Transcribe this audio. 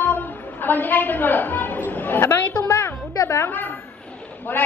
Abang JK hitung dulu. Abang hitung, Bang. Udah, Bang. Boleh.